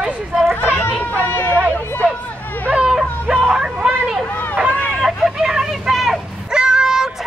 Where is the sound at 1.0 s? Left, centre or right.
Left.